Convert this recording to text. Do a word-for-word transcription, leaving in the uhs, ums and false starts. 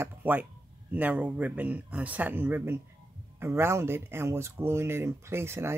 White narrow ribbon, uh, satin ribbon around it, and was gluing it in place. And I